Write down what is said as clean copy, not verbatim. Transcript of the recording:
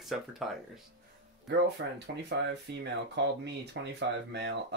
Except for tigers. Girlfriend, 25 female, called me, 25 male,